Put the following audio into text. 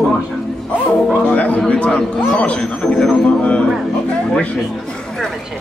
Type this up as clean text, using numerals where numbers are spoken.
Oh, that's a good time. Caution. I'm gonna get that on my this shit.